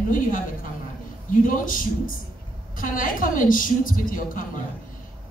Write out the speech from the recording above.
Know you have a camera. You don't shoot. Can I come and shoot with your camera?